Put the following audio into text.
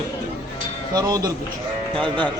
Sen 14,5. Hadi.